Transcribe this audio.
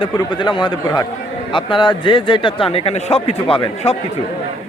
মহাদেবপুর উপজেলা, মহাদেবপুর হাট। আপনারা যে যেটা চান এখানে সব কিছু পাবেন, সব কিছু।